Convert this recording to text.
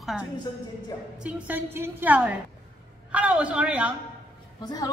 惊声尖叫，惊声尖叫哎！Hello，我是王瑞瑶，我是何。